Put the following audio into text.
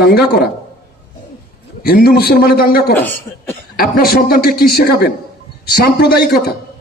দাঙ্গা করা, হিন্দু মুসলমানের দাঙ্গা করা। আপনার সন্তানকে কি শেখাবেন? সাম্প্রদায়িকতা।